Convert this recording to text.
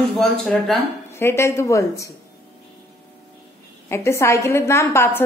বল ছেলেটা। সেটাই তো বলছি, একটা সাইকেলের দাম 5